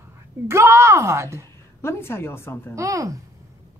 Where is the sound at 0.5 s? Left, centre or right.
Right.